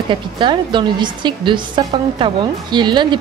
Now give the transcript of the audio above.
Capitale, dans le district de Saphan Tawang, qui est l'un des